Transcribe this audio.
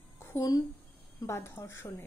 খুন বা ধর্ষণের।